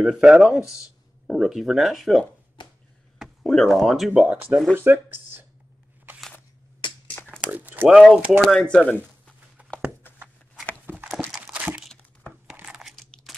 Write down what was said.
David Fadons, rookie for Nashville. We are on to box number 6. Break 12, 497.